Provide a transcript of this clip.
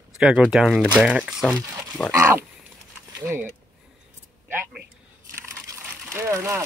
It's gotta go down in the back some. But... Ow! Dang it. Got me. They are not.